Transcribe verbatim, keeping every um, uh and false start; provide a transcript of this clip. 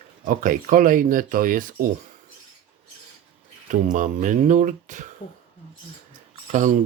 Ok, kolejne to jest U. Tu mamy nurt.